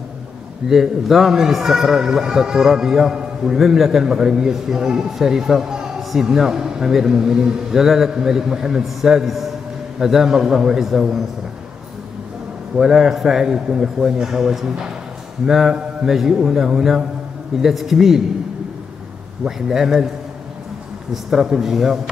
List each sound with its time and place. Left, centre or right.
0.7 s a man's voice: centre
12.7 s a man's voice: centre
19.4 s a man's voice: centre
21.1 s a man's voice: centre